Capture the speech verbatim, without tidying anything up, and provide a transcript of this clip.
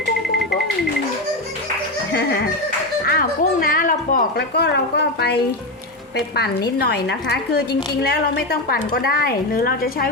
กุ้งกุ้ง อ้าวกุ้งนะเราปอกแล้วก็เราก็ไป ไปปั่นนิดหน่อยนะคะ คือจริงๆแล้วเราไม่ต้องปั่นก็ได้ หรือเราจะใช้